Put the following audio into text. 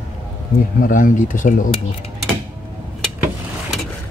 Uy, marami dito sa loob oh.